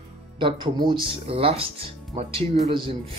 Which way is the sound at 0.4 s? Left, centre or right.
Centre.